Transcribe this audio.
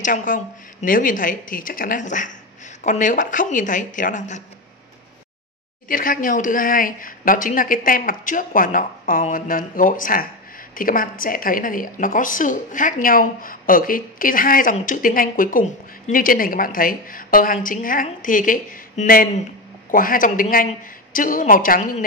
Trong không? Nếu nhìn thấy thì chắc chắn là hàng giả. Còn nếu bạn không nhìn thấy thì đó là hàng thật. Chi tiết khác nhau thứ hai đó chính là cái tem mặt trước của nó gội xả, thì các bạn sẽ thấy là gì? Nó có sự khác nhau ở cái hai dòng chữ tiếng Anh cuối cùng. Như trên hình các bạn thấy, ở hàng chính hãng thì cái nền của hai dòng tiếng Anh chữ màu trắng nhưng